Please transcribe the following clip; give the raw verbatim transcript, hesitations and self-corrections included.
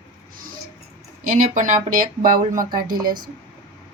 એને પણ આપણે એક બાઉલમાં કાઢી લેશું.